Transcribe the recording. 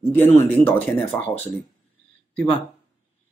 你别弄领导天天发号施令，对吧？